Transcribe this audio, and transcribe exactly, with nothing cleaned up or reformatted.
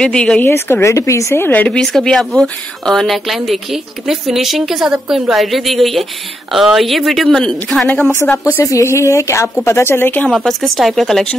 दी गई है। इसका रेड पीस है, रेड पीस का भी आप नेकलाइन देखिए कितने फिनिशिंग के साथ आपको एम्ब्रॉयडरी दी गई है। आ, ये वीडियो दिखाने का मकसद आपको सिर्फ यही है कि आपको पता चले कि हमारे पास किस टाइप का कलेक्शन।